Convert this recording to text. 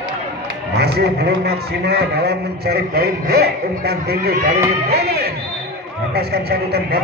Masih belum maksimal dalam mencari poin. Umpan tinggi kali ini Bonen melepaskan satu tembakan.